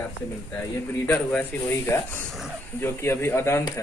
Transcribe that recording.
से मिलता है। ये ब्रीडर हुआ है सिरोही का, जो कि अभी अदंत है।